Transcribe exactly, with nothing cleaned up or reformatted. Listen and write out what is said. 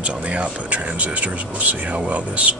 On the output transistors. We'll see how well this